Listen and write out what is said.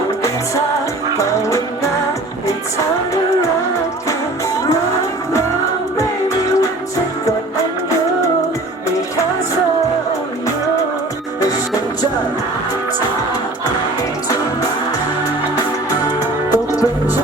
กับเธอภาวนาให้เธอได้รักกันรักเราไม่มีวันจะกดอันอยู่มีแค่เธอ only you และฉันจะ ต้องเป็น